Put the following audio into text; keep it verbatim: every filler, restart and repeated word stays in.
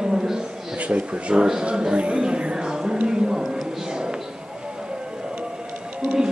Which they preserved the brain here.